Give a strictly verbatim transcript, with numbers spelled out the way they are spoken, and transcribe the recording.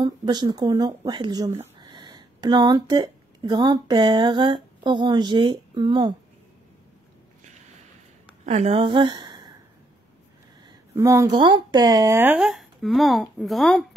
باش نكونوا واحد الجملة. Plante, grand-père, oranger, mon. Alors, mon grand-père, mon grand.